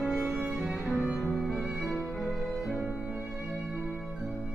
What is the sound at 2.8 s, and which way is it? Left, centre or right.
Music, right.